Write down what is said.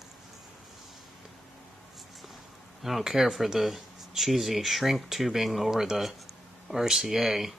I don't care for the cheesy shrink tubing over the RCA.